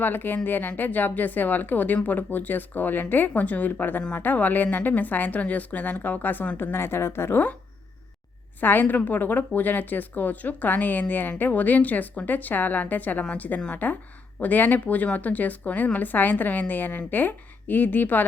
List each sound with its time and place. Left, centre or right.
0.0 s a woman's voice: left
8.6 s a woman's voice: left